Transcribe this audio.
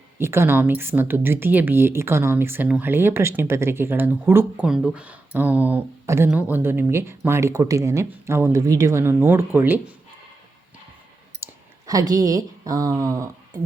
Economics ಮತ್ತು ದ್ವಿತೀಯ BA ಇಕನಾಮಿಕ್ಸನ್ನು ಹಳೆಯ ಪ್ರಶ್ನೆ ಪತ್ರಿಕೆಗಳನ್ನು ಹುಡುಕಿಕೊಂಡು ಅದನ್ನು ಒಂದು ನಿಮಗೆ ಮಾಡಿಕೊಟ್ಟಿದ್ದೇನೆ. ಆ ಒಂದು ವಿಡಿಯೋವನ್ನು ನೋಡಿಕೊಳ್ಳಿ. ಹಾಗೆಯೇ.